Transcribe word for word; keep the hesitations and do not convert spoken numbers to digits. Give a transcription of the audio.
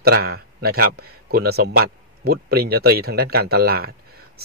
ตรานะครับ คุณสมบัติวุฒิปริญญาตรีทางด้านการตลาด